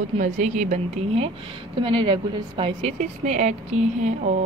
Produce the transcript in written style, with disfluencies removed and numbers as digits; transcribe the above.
मज़े की बनती हैं। तो मैंने रेगुलर स्पाइसेस इसमें ऐड किए हैं और।